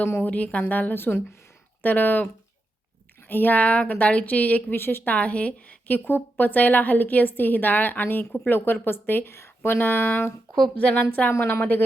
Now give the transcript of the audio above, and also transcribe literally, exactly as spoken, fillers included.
मोहरी, कांदा, लसूण. तर ह्या डाळीची एक विशेषता आहे की खूप पचायला हलकी असते ही डाळ आणि खूप लवकर पचते. पण खूप जणांचा मनामध्ये.